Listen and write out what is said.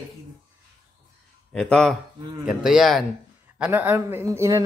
Ito, ganito yan. Ano, ilan?